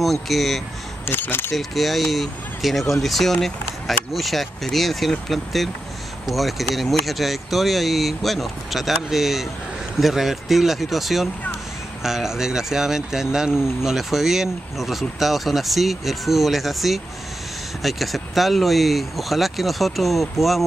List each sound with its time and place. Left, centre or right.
0.0 s speech: centre
1.0 s speech: left
1.5 s speech: centre